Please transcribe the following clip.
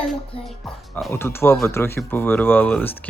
Наклейку. А отут Вова трохи повиривала листки.